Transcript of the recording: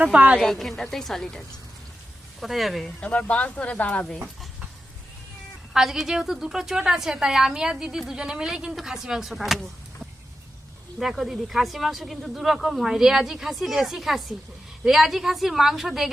পাওয়া যাবে। এইখানটাতেই সলিড আছে। কোথায় যাবে? আবার বাঁশ ধরে দাঁড়াবে। আজকে যেহেতু দুটো চোট আছে, তাই আমি আর দিদি দুজনে মিলেই কিন্তু খাসি মাংস কাটবো। দেখো দিদি, খাসি মাংস কিন্তু দুরকম হয়, রেয়াজি খাসি, দেশি খাসি। রেয়াজি খাসির মাংস।